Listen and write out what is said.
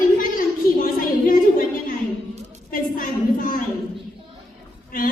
พี่ฝ้ายกำลังขี่มอเตอร์ไซค์อยู่พี่ฝ้ายจะแว้นยังไง เป็นสไตล์ของพี่ฝ้าย